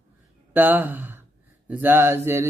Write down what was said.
তাহ, জা জের।